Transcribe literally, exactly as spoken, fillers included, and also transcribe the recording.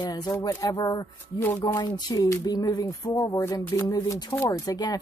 is, or whatever you're going to be moving forward and be moving towards. Again, if